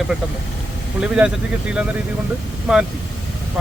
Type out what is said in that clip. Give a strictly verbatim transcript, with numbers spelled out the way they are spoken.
പെട്ടെന്ന് പുള്ളി വിചാരിച്ചിട്ട് കിട്ടിയില്ല എന്ന രീതി കൊണ്ട് മാറ്റി.